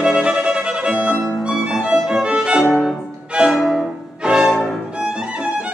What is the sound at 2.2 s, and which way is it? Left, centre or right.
Violin, right.